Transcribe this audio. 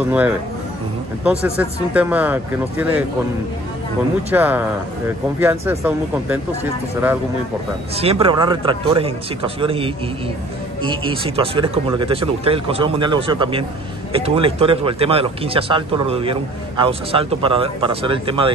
9. Entonces este es un tema que nos tiene con mucha confianza, estamos muy contentos y esto será algo muy importante. Siempre habrá retractores en situaciones y situaciones como lo que está diciendo usted. El Consejo Mundial de Boxeo también estuvo en la historia sobre el tema de los 15 asaltos, lo redujeron a 2 asaltos para hacer el tema de